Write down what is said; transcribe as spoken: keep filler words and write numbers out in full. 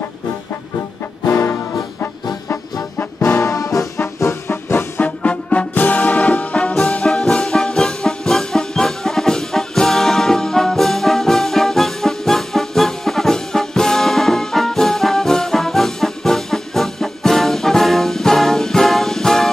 (no speech)